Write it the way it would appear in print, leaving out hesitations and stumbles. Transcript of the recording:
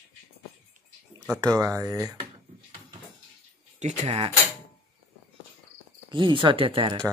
Padha wae. Iki gak. Iki iso dadar.